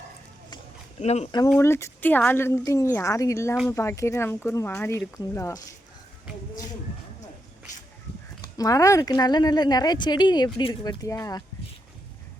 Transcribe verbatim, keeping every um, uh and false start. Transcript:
நம் நம்ம ஊரில் சுற்றி ஆள் இருந்துட்டு இங்கே யாரும் இல்லாமல் பார்க்கறது நமக்கு ஒரு மாதிரி இருக்குங்களா? மரம் இருக்குது, நல்ல நல்ல நிறைய செடி எப்படி இருக்குது பார்த்தியா?